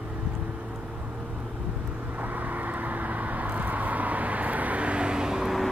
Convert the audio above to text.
(no speech)